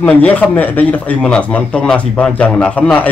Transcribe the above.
Nag ñi nga xam ne dañuy def ay menaces, man toog naa si ba jàng naa, xam naa ay.